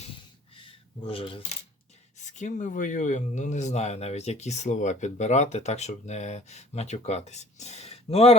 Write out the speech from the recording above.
Боже, з ким ми воюємо? Ну не знаю навіть, які слова підбирати так, щоб не матюкатись. Ну а